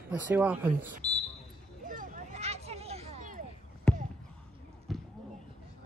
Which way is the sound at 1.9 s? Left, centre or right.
Right.